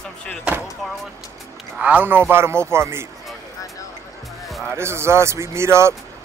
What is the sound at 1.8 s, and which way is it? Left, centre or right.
A man's voice, centre.